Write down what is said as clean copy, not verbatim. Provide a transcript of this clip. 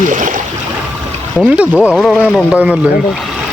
ഉണ്ട് ബ്രോ, അവിടെ അവിടെ ഉണ്ടായിരുന്നല്ലേ.